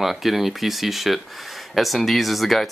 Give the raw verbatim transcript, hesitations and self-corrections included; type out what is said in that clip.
Get any P C shit, S N Ds is the guy.